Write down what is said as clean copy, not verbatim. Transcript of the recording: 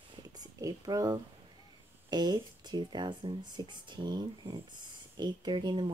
It's April 8th, 2016. It's 8:30 in the morning.